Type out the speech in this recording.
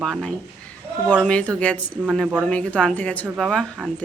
বানাই। বড় মেয়ে তো গেছে, মানে বড় মেয়েকে তো আনতে গেছে ওর বাবা, আনতে।